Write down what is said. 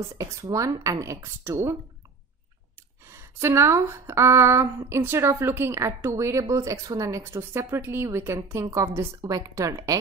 X1 and x2. So now, instead of looking at two variables x1 and x2 separately, we can think of this vector